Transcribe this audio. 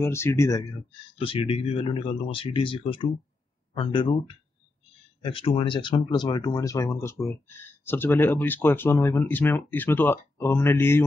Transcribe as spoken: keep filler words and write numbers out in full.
C D रह गया, तो सी डी की भी वैल्यू निकाल दूंगा। C D is equal to under root x two minus x one plus y two minus y one का स्क्वायर। सबसे पहले अब इसको x one Y one इसमें इसमें तो अब हमने लिए ही।